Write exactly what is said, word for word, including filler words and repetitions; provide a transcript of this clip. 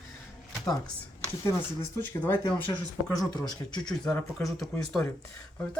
Так, чотирнадцять листочків. Давайте я вам ще щось покажу трошки. Чуть-чуть, зараз покажу таку історію. Пам'ятаєте,